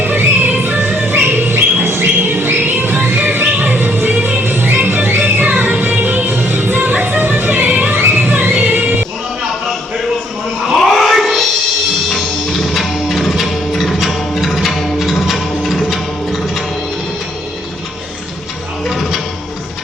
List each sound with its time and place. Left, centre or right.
0.0 s music: right
1.1 s bird: right
2.3 s a sound: right
2.7 s music: right
10.8 s a sound: centre
12.1 s music: centre
18.9 s music: centre